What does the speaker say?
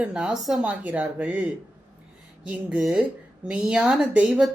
நாசமாகிறார்கள். இங்கு மெய்யான தெய்வ.